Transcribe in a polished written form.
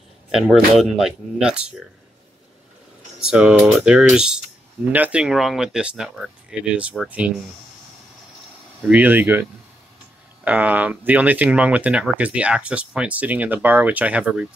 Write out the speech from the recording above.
And we're loading like nuts here. So there's nothing wrong with this network. It is working really good. The only thing wrong with the network is the access point sitting in the bar, which I have a